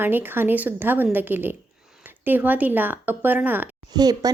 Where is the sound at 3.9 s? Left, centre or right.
Right.